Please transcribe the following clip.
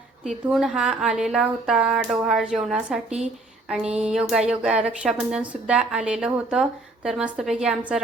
तिथून हा आलेला होता डोहाळ जेवणासाठी आणि योगायोगा रक्षाबंधनसुद्धा आलेलं होतं. तर मस्तपैकी आमचं.